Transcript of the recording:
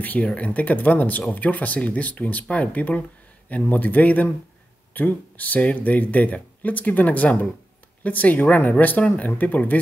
Here and take advantage of your facilities to inspire people and motivate them to share their data. Let's give an example. Let's say you run a restaurant and people